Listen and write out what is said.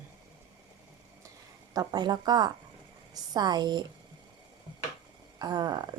ต่อไปแล้วก็ ใส่